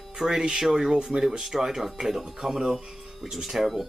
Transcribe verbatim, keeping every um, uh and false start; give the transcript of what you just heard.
Pretty sure you're all familiar with Strider. I've played it on the Commodore, which was terrible.